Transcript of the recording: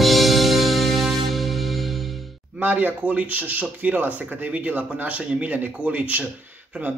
Marija Kulić šokirala se kada je vidjela ponašanje Miljane Kulić prema